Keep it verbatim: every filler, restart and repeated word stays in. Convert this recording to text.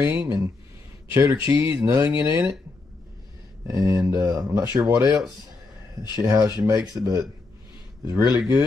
And cheddar cheese and onion in it. And uh, I'm not sure what else, she, how she makes it, but it's really good.